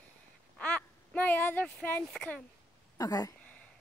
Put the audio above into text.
My other friends come. Okay.